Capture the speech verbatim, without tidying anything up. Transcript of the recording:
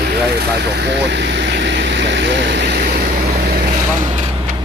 เรื่อยไปก็โคตร ใหญ่โย ฟัง.